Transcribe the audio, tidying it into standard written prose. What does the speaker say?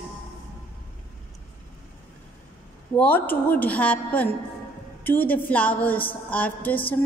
What would happen to the flowers after some